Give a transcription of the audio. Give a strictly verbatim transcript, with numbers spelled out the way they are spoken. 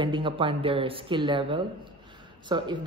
Depending upon their skill level. So if